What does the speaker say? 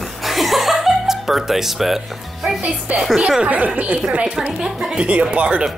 It's birthday spit. Birthday spit. Be a part of me for my 25th birthday. Be a part of